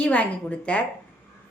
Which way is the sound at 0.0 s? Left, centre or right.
Centre.